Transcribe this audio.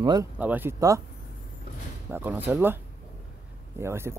Manuel, a ver si está. Para conocerla. Y a ver si.